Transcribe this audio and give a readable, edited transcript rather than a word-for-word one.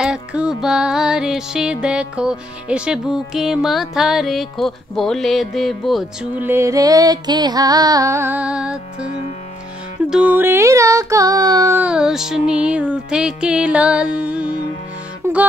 একবার এসে দেখো, এসে বুকে মাথা রেখো, বলে দেব চুলে রেখে হাত। দূরের আকাশ নীল থেকে লাল।